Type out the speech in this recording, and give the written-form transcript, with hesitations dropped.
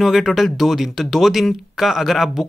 हो गए टोटल 2 दिन। तो 2 दिन का अगर आप बुक